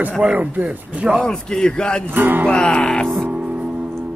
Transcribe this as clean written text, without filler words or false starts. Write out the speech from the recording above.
Споем песню. Конский гандзюбас.